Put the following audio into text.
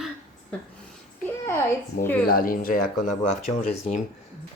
Yeah, it's true. Mówi Lalin, że jak ona była w ciąży z nim,